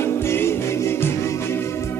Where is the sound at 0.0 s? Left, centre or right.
Left.